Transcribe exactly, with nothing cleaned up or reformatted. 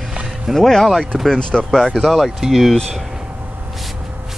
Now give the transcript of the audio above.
And the way I like to bend stuff back is I like to use